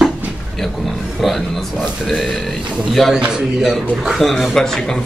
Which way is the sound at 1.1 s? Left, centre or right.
Centre.